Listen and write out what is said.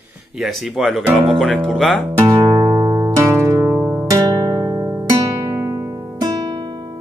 Y así pues lo que vamos con el pulgar.